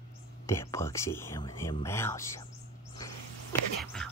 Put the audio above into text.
That bug see him and him mouse. Get that mouse.